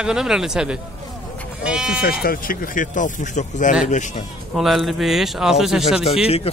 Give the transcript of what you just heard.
Nömrə neçədir? 682 47 69 55 ilə. 055 682.